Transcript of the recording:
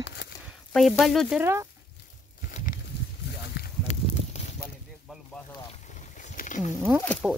Paybalo dira. Upo.